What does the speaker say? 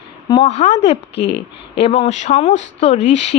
মহাদেবকে এবং সমস্ত ঋষি।